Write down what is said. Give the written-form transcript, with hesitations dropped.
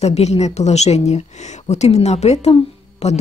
Стабильное положение. Вот именно об этом.